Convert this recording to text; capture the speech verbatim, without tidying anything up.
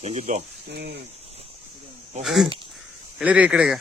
ಹೆಂಗಿದ್ದು? ಎಳೀರಿ ಈ ಕಡೆಗೆ.